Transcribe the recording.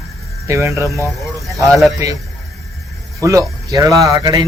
ಟಿವೆಂಡ್ರಮ್ಮು, ಆಲಪಿ, full Kerala ಆ ಕಡೆಯಿಂದ.